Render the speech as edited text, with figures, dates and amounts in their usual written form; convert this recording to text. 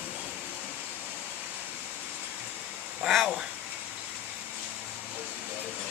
Wow.